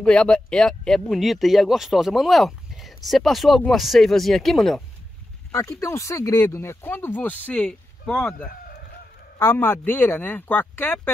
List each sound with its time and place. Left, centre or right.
0.0 s speech: centre
5.5 s speech: left
6.9 s speech: left
8.1 s speech: centre
9.4 s speech: left